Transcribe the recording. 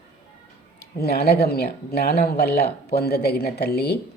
జ్ఞానగమ్య, జ్ఞానం వల్ల పొందదగిన తల్లి.